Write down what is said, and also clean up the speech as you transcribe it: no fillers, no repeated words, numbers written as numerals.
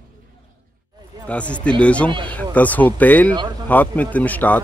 Das ist die Lösung. Das Hotel hat mit dem Staat